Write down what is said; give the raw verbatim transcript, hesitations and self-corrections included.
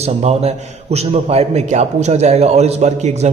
संभावना है, question number five में क्या पूछा जाएगा और इस बार की एग्जाम।